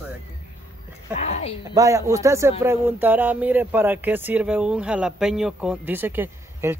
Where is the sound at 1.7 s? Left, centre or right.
Centre.